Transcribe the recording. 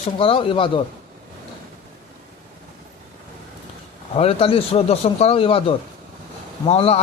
করাও ইবাদত। হযরত আলীর সুরত দর্শন করাও ইবাদত। মাওলা।